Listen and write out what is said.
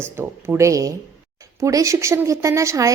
असतो. पुढे पुढे शिक्षण घेताना शाळेत.